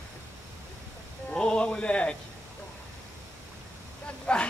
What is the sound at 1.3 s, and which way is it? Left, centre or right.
Speech, centre.